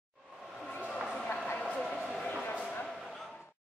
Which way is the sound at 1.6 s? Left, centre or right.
Centre.